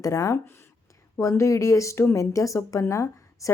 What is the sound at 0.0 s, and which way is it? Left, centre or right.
A woman's voice, left.